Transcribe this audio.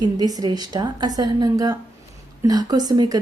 కింది శ్రేష్ఠ అసహనంగా. నా కోసమే కదా.